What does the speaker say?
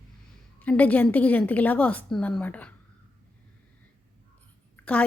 అంటే జంతికి జంతికిలాగా వస్తుందన్నమాట.